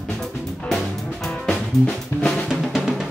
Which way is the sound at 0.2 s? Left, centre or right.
Centre.